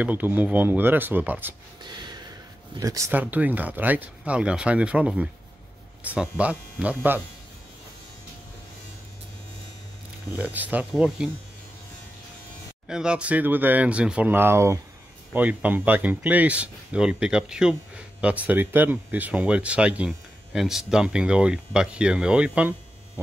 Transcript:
Able to move on with the rest of the parts. Let's start doing that, right? I'm gonna find in front of me. It's not bad, not bad. Let's start working. And that's it with the engine for now. Oil pump back in place, the oil pickup tube, that's the return, this from where it's sagging and it's dumping the oil back here in the oil pan.